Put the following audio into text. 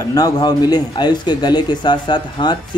9 घाव मिले हैं। आयुष के गले के साथ साथ हाथ,